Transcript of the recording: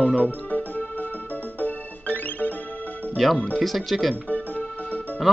No. Yum, tastes like chicken. And